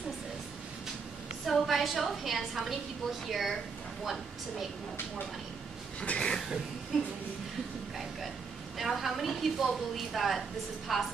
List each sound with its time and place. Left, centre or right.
1.4 s a woman's voice: centre
5.9 s speech: left
8.7 s a woman's voice: centre